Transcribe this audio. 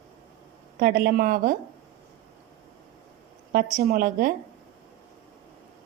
കടലമാവ്, പച്ചമുളക്.